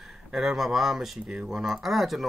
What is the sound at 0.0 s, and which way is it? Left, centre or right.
Speech, centre.